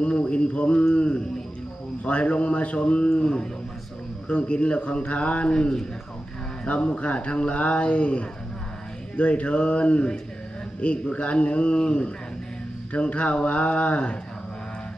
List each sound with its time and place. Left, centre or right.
0.0 s a man's voice: left
5.5 s a man's voice: centre